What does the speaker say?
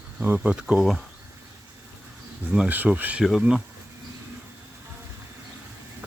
Випадково знайшов ще одну.